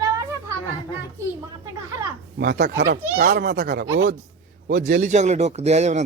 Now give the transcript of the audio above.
মাথা খারাপ। কার মাথা খারাপ? ও জেলি চকলেট, ও দেওয়া যাবে না।